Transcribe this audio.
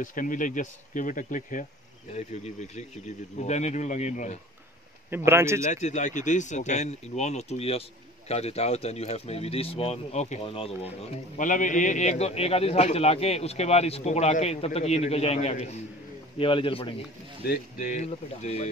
Can we like just give it a click here? Yeah, if you give a click, you give it more. Then it will again run. Branches. Let it like it is, and then in 1 or 2 years cut it out, and you have maybe this one or another one. Huh? मतलब ये एक आधी साल चला के उसके बाद इसको उड़ा के तब तक ये निकल जाएंगे आगे, ये वाले चल पड़ेंगे। The